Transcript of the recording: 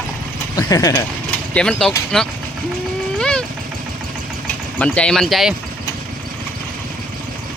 เก็บมันตกเนาะ มั่นใจมั่นใจ